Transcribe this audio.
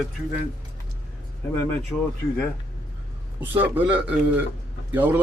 Tüyden hemen hemen çoğu tüyde. Usta böyle yavrular.